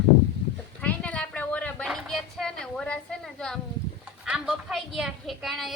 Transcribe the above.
તો ફાઇનલ આપણા ઓરા બની ગયા છે ને ઓરા છે ને જો આમ આમ બફાઈ ગયા, હેકાણા.